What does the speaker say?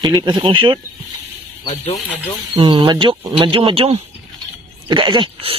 Pilit na sa kong short. Mahjong, mahjong. Mahjong, mahjong, mahjong. Agay, agay.